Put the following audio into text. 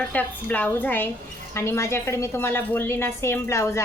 Tux blouse आहे आणि माझ्याकडे मी तुम्हाला बोलली ना, सेम ब्लाऊज.